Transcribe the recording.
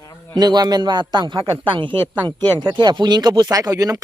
นึกว่าแม่นว่าตั้งพากันตั้งเฮ็ดตั้งแกงแท้ๆ ผู้หญิงกับผู้ชายเขาอยู่นำ